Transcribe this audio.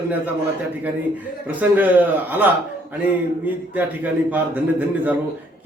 करण्याचा मला त्या ठिकाणी प्रसंग आला आणि मी त्या ठिकाणी फार धन्य धन्य झालो.